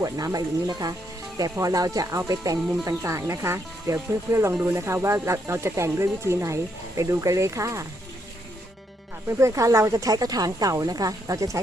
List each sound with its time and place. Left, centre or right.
0.0 s a woman's voice: right
9.4 s a woman's voice: right